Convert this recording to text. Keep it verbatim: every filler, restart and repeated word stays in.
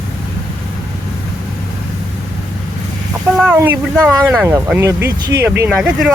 அப்போல்லாம் அவங்க இப்படி தான் வாங்கினாங்க. அங்கே பீச்சு அப்படின்னாக்க திரு.